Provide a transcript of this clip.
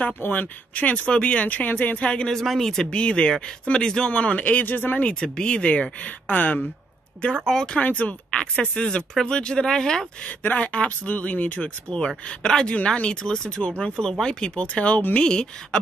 On transphobia and trans antagonism, I need to be there. Somebody's doing one on ageism, I need to be there. There are all kinds of accesses of privilege that I have that I absolutely need to explore. But I do not need to listen to a room full of white people tell me